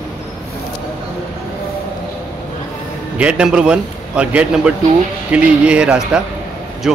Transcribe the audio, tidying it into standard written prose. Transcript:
Gate number 1 और gate number 2 के लिए ये है रास्ता जो।